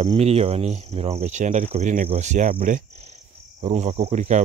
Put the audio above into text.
Miliyoni 90, ariko biri négociable. Urumva ko kuri.